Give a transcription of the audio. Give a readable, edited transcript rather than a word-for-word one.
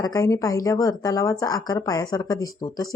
बारकाईने पाहिल्यावर तलावाचा आकार पायासारखा दिसतो. तसेच.